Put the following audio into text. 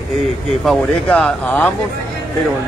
Que favorezca a ambos, pero